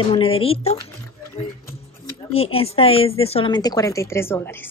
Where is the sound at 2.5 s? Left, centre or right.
Left.